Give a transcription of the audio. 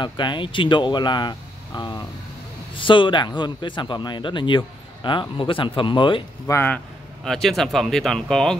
Cái trình độ gọi là sơ đẳng hơn cái sản phẩm này rất là nhiều. Đó, một cái sản phẩm mới. Và trên sản phẩm thì toàn có.